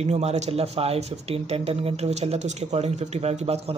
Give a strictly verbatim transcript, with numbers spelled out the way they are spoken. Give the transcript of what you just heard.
हमारा चल रहा है five fifteen ten ten घंटे में चल रहा है, तो उसके according fifty five के बाद कौन।